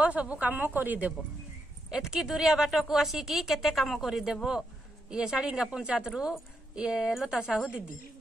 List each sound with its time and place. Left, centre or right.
0.0 s a woman's voice: right
1.9 s a woman's voice: centre